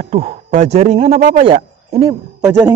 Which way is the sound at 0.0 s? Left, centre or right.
Right.